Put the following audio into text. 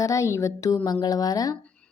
ಇವತ್ತು ಮಂಗಳವಾರ.